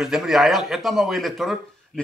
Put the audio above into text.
Özdemir иааиалҳәеит, ама уи